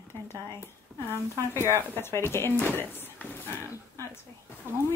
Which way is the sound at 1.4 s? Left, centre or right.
Right.